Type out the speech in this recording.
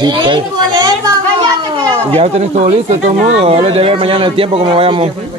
Ya tenés todo listo, de todos modos. Ahora de ver mañana el tiempo, como vayamos.